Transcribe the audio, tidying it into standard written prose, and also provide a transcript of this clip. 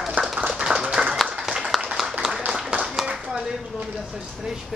Porque eu falei no nome dessas três.